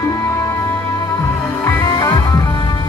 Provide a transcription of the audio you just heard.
(no speech)